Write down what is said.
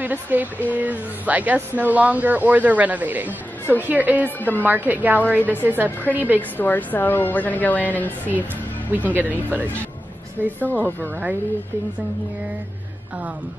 Sweet Escape is, I guess, no longer, or they're renovating. So here is the Market Gallery. This is a pretty big store, so we're gonna go in and see if we can get any footage. So they sell a variety of things in here.